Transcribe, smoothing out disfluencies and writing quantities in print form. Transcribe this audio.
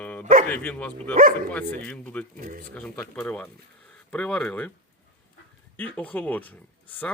Далі він у вас буде розсипатися і він буде, ну, скажімо так, переварений. Приварили і охолоджуємо.